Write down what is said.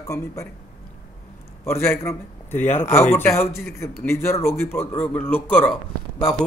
କମିପାରେ ପର୍ଯ୍ୟାୟକ୍ରମେ। ଆଉ ଗୋଟେ ହେଉଛି ନିଜର ରୋଗୀ ଲୋକର ବା।